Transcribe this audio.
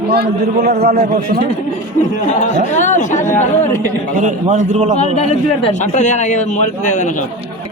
দুর্বলার জালে পড়ছে না, মানে দুর্বল। সাপটা দেওয়ার আগে মোবাইল দেওয়া যায় না সব।